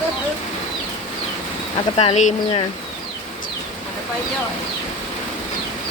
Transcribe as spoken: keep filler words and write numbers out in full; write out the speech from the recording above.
เอากระตาลีเมื่อ อาจจะไปย่อย